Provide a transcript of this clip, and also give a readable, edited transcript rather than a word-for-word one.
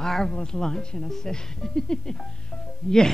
Marvelous lunch, and I said, yeah.